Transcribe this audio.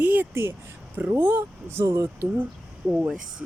Про золоту осінь.